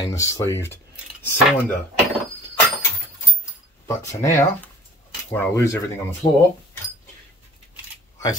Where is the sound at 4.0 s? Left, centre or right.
Centre.